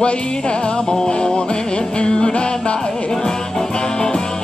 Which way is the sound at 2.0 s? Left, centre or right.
Left.